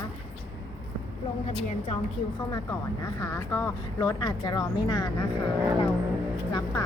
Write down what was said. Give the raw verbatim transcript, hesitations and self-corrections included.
ลงทะเบียนจองคิวเข้ามาก่อนนะคะ ก็รถอาจจะรอไม่นานนะคะ เรารับปาก